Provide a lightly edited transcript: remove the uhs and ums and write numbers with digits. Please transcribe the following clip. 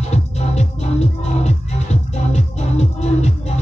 (no speech)